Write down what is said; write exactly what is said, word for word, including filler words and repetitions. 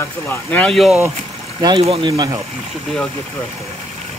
That's a lot. Now you'll, now you won't need my help. You should be able to get the rest of it.